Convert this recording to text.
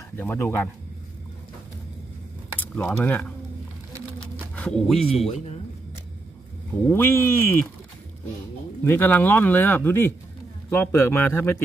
เดี๋ยวมาดูกัน ร้อนไหมเนี่ย โอ้ย สวยนะ โอ้ย นี่กำลังร่อนเลยอ่ะดูดิ ลอกเปลือกมาแทบไม่ติด